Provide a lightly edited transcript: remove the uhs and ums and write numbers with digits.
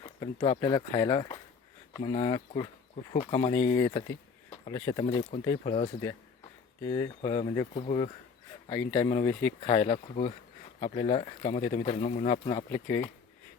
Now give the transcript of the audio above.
परंतु आपल्याला खायला म्हणा खूप खूप खूप कामाने येतात ते. आपल्या शेतामध्ये कोणतेही फळं असू द्या, ते फळं म्हणजे खूप ऐन टायमावेळी खायला खूप आपल्याला कामात येतं मित्रांनो. म्हणून आपण आपले केळे.